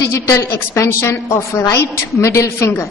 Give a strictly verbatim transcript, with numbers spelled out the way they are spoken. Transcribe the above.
Digital expansion of right middle finger.